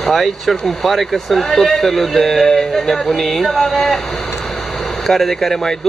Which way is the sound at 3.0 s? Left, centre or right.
Centre.